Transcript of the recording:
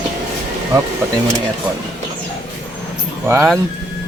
Hop, patay mo na yung aircon. 1.